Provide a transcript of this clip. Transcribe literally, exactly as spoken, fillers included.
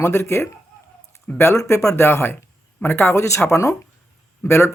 আমাদেরকে ballot paper দেওয়া হয়, মানে কাগজে ছাপানো ব্যালট।